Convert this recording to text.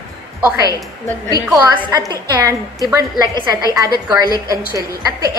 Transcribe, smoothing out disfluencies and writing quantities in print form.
Okay. Because at the end, diba, like I said, I added garlic and chili. At the